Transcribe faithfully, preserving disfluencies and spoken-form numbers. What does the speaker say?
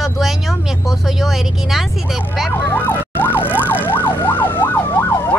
Los dueños, mi esposo y yo, Eric y Nancy, de Pepper.